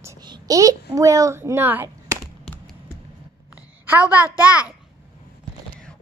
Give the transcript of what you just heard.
It will not. How about that?